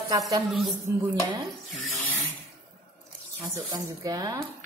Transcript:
Rekatkan bumbu-bumbunya. Nah, masukkan juga.